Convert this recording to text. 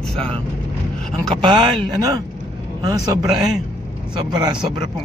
Ang kapal, ano? Ah, sobra eh. Sobra, sobra pong.